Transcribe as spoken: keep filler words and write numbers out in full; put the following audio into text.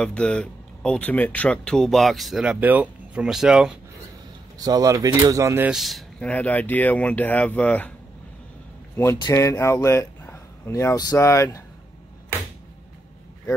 Of the ultimate truck toolbox that I built for myself. Saw a lot of videos on this and I had the idea. I wanted to have a one ten outlet on the outside.